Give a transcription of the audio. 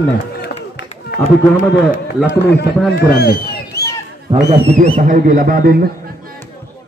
අපි කොහොමද ලකුණු සටහන් කරන්නේ? තල්ගස්පිටිය සහයෝගය ලබා දෙන්න.